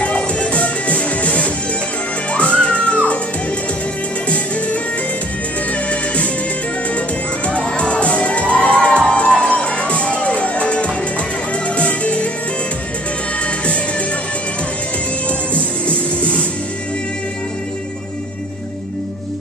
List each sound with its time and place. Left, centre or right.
0.0 s music: left
5.7 s music: left
7.4 s crowd: left
11.6 s music: left
15.2 s music: left